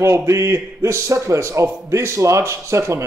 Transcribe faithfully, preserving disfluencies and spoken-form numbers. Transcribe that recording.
Well, the, the settlers of this large settlement.